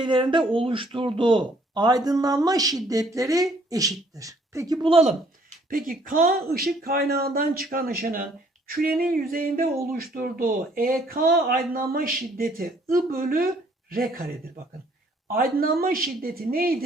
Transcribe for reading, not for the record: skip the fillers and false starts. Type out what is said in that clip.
Yüzeylerinde oluşturduğu aydınlanma şiddetleri eşittir. Peki bulalım. Peki K ışık kaynağından çıkan ışının kürenin yüzeyinde oluşturduğu EK aydınlanma şiddeti I bölü R karedir bakın. Aydınlanma şiddeti neydi?